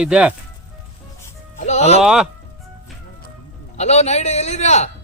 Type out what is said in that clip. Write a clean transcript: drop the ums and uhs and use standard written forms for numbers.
ಇದೆ. Hello. Hello. Hello Naidu, ಎಲ್ಲಿದ್ಯಾ?